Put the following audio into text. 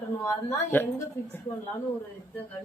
அதுதான் எங்க ஃபிக்ஸ் பண்ணலாம்னு ஒரு இதை.